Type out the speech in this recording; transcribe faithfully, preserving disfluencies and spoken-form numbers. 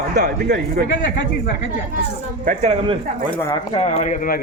இந்த இதுங்க இங்க கட்சி கட்சி. கட்சியில கம்மி. அக்கா.